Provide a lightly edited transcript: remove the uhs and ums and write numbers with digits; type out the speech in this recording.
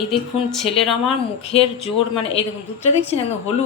এই দেখুন ছেলের আমার মুখের জোর, মানে এই দেখুন দুধটা দেখছেন একদম হলুদ।